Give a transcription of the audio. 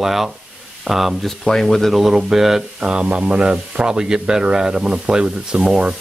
Out. Just playing with it a little bit. I'm going to probably get better at it. I'm going to play with it some more.